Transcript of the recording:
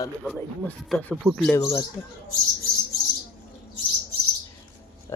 बघा, एक मस्त असं फुटलंय बघा आता.